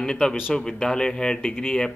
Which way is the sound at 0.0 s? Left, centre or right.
Centre.